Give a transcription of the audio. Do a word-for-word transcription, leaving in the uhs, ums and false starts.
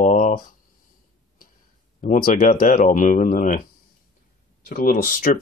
Off. And once I got that all moving, then I took a little strip.